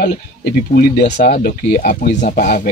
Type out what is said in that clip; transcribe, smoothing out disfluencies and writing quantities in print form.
Epi pou lidè sa, donk aprezan pa avèk.